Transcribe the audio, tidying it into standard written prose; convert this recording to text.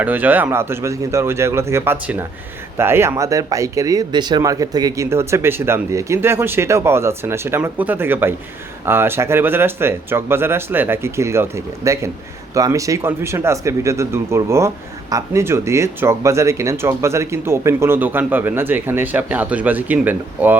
হয়ে যায়, আমরা আতশবাজি কিন্তু আর ওই জায়গাগুলো থেকে পাচ্ছি না। তাই আমাদের পাইকারি দেশের মার্কেট থেকে কিনতে হচ্ছে বেশি দাম দিয়ে। কিন্তু এখন সেটাও পাওয়া যাচ্ছে না। সেটা আমরা কোথা থেকে পাই? শাঁখারি বাজার আসলে, চক বাজার আসলে, নাকি খিলগাঁও থেকে? দেখেন তো, আমি সেই কনফিউশনটা আজকে ভিডিওতে দূর করব। আপনি যদি চকবাজারে কেনেন, চকবাজারে কিন্তু ওপেন কোনো দোকান পাবেন না যে এখানে এসে আপনি আতশবাজি কিনবেন।